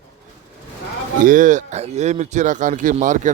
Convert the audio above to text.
ఏ ఏ మిర్చి రకానికి మార్కెట్.